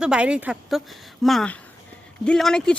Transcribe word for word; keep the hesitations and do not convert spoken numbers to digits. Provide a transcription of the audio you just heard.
তো বাইরেই থাকতো। মা দিলে অনেক কিছু।